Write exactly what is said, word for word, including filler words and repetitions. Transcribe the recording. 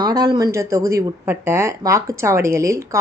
நாடாளுமன்ற தொகுதி உட்பட்ட வாக்குச்சாவடிகளில்.